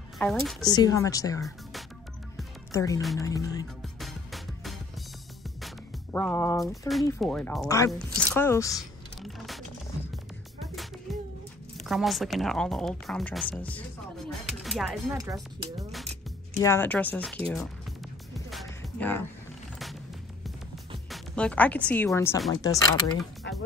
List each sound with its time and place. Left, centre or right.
0.2 s speech: centre
2.3 s music: centre
6.1 s speech: centre
8.2 s typing: centre
10.1 s music: centre
11.7 s speech: centre
15.9 s music: centre
17.5 s speech: centre
18.5 s music: centre
21.1 s speech: centre
23.5 s music: left